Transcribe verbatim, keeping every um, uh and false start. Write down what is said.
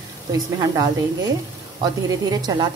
तो इसमें हम डाल देंगे और धीरे धीरे चलाते।